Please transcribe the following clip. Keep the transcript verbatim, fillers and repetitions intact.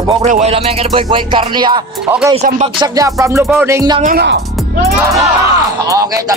Pobre, way lamang ka boy, way karne ah. Okay, isang bagsak niya from Lupon, ing nanganga. Okay.